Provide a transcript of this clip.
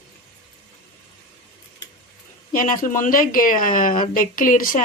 నేను అసలు ముందే డెక్కులు ఇరిసా.